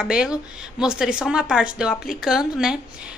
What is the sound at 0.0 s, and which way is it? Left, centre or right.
A woman's voice, centre.